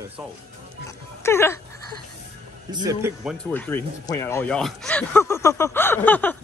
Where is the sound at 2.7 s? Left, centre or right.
Centre.